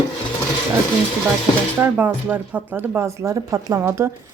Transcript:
Gördüğünüz gibi arkadaşlar, bazıları patladı, bazıları patlamadı.